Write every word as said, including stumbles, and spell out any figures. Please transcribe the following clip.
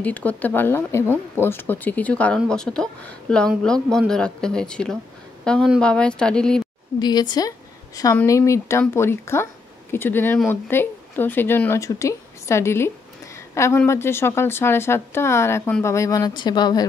Edit করতে পারলাম এবং পোস্ট করছি। কিছু কারণবশত লং ব্লগ বন্ধ রাখতে হয়েছিল। তখন বাবাই স্টাডি লিভ দিয়েছে, সামনেই মিড টার্ম পরীক্ষা কিছুদিনের মধ্যেই, তো সেই জন্য ছুটি, স্টাডি লিভ। এখন বাজছে সকাল সাড়ে সাতটা, আর এখন বাবাই বানাচ্ছে বাবাইয়ের।